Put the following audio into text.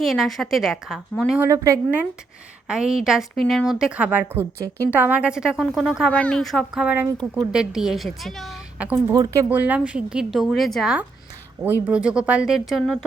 এনার সাথে দেখা, মনে হলো প্রেগনেন্ট, এই ডাস্টবিনের মধ্যে খাবার খুঁজছে, কিন্তু আমার কাছে তো এখন কোনো খাবার নেই, সব খাবার আমি কুকুরদের দিয়ে এসেছি। এখন ভোরকে বললাম শিগগির দৌড়ে যা, ওই ব্রজগোপালদের জন্য তো।